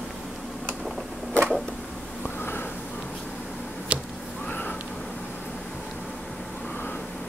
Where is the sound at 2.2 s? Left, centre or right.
Left.